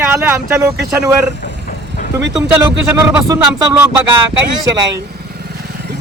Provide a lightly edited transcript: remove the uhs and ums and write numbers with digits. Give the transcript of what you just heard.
आलोय आमच्या लोकेशनवर. तुम्ही तुमच्या लोकेशनवर बसून आमचा ब्लॉग बघा, काही विषय नाही.